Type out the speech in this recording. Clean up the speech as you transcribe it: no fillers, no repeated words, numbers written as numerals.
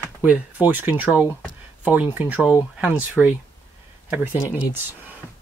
With voice control, volume control, hands-free, everything it needs.